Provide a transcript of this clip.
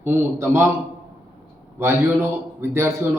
હું તમામ વાલીઓનો, વિદ્યાર્થીઓનો.